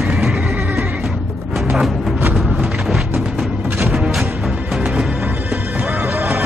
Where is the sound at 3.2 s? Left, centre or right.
Centre.